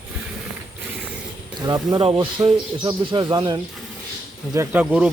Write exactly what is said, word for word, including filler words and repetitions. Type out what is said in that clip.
আর আপনারা অবশ্যই এসব বিষয়ে জানেন যে একটা গরু।